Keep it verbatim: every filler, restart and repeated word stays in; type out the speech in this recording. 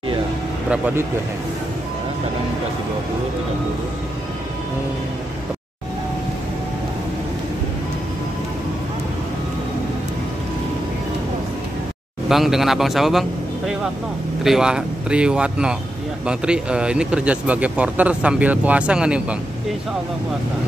Iya. Berapa duit biasanya? Ya, kadang kasih dua puluh, tiga puluh. Hmm. Bang, dengan abang siapa bang? Triwatno. Triwa, Triwatno. Iya. Bang Tri, eh, ini kerja sebagai porter sambil puasa nggak nih bang? Insya Allah puasa.